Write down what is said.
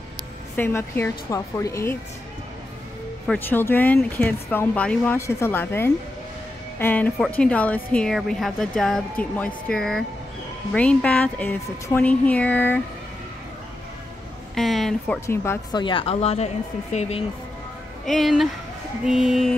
Same up here, $12.48. For children, kids foam body wash is $11. And $14 here, we have the Dove Deep Moisture Rain Bath is $20 here. And 14 bucks. So yeah, a lot of instant savings in the